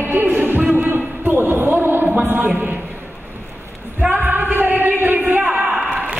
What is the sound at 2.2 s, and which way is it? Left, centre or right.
Speech, right.